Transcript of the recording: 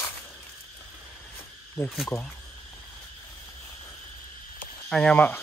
Đây không có. Anh em ạ.